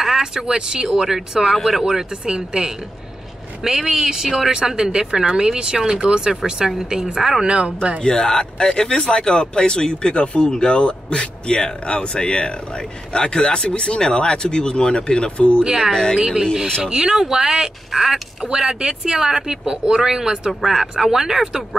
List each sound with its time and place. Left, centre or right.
0.0 s speech: centre
2.2 s speech: right
8.0 s speech: centre
15.6 s speech: centre
15.9 s speech: centre
16.2 s speech: centre